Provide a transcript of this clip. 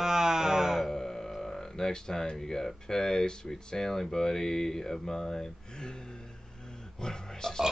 Next time you gotta pay, sweet sailing buddy of mine. Whatever.